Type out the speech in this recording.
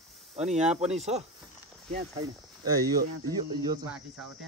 अनि यहाँ पनि छ, त्यहाँ छैन। ए यो यो बाँकी छ।